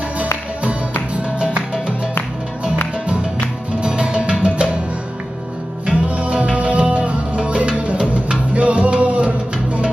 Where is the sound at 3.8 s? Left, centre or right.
Right.